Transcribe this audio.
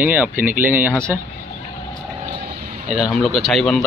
अब फिर निकलेंगे यहाँ से। इधर हम लोग का चाय बन रहा।